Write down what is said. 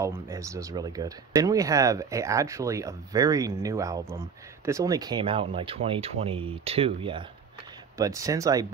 Album is just really good. Then we have actually a very new album. This only came out in like 2022, yeah. But since I